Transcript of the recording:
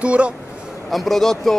È un prodotto.